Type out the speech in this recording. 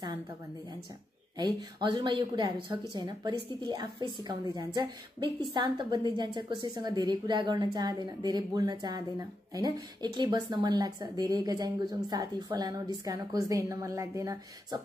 शान्त बन्दै जान्छ है। हजुरमा यो कुराहरू छ कि छैन? परिस्थितिले आफै सिकाउँदै जान्छ, व्यक्ति शान्त बन्दै जान्छ, कसैसँग धेरै कुरा गर्न चाहँदैन, धेरै बोल्न चाहँदैन हैन, एक्लै बस्न मन लाग्छ, धेरै गजाङ गुजुङ साथी फलानो ढिस्कानो खोज्दै हिँड्न मन लाग्दैन।